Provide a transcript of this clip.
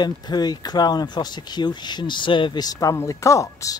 Crown and Prosecution Service Family Court.